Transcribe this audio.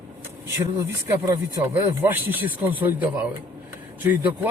Środowiska prawicowe właśnie się skonsolidowały. Czyli dokładnie.